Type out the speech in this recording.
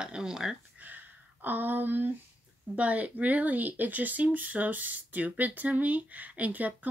And work. But really, it just seems so stupid to me and kept.